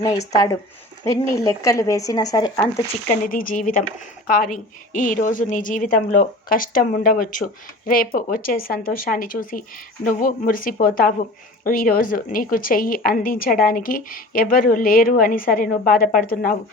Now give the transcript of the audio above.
నిర్ణయిస్తాడు. ఎన్ని లెక్కలు వేసినా సరే అంత చిక్కనిది జీవితం. కానీ ఈరోజు నీ జీవితంలో కష్టం ఉండవచ్చు. రేపు వచ్చే సంతోషాన్ని చూసి నువ్వు మురిసిపోతావు. ఈరోజు నీకు చెయ్యి అందించడానికి ఎవరు లేరు అని సరే నువ్వు బాధపడుతున్నావు.